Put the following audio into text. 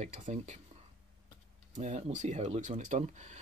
I think. We'll see how it looks when it's done.